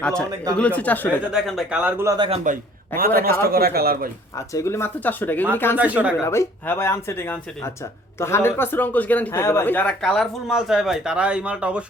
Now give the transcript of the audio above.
আচ্ছা, এগুলো হচ্ছে 400 টাকা। এই যে দেখেন ভাই, কালার গুলো দেখেন ভাই, মাথা নষ্ট করা কালার ভাই। আচ্ছা, এগুলি মাত্র 400 টাকা। এগুলি কি মাত্র 400 টাকা। না ভাই? হ্যাঁ ভাই, আনসেটিং আনসেটিং। আচ্ছা, তো 100% রংকশ গ্যারান্টি থাকবে ভাই? হ্যাঁ ভাই, যারা কালারফুল মাল চায় ভাই, তারা এই মালটা অবশ্যই।